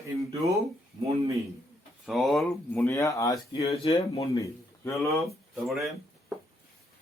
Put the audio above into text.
Into Munni. সহল মুনিয়া আজ কি হয়েছে? মুন্নি। কি হলো তারপরে?